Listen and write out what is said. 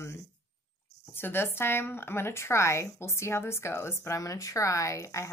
So this time I'm going to try, we'll see how this goes, but I'm going to try. I